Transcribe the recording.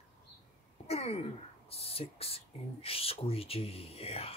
6-inch squeegee.